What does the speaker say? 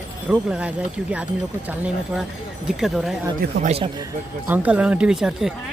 रोक लगाया जाए, क्योंकि आदमी लोग को चलने में थोड़ा दिक्कत हो रहा है। और देखो भाई साहब, अंकल और आंटी भी चढ़ते।